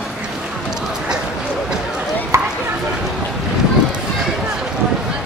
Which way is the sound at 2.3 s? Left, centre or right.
Right.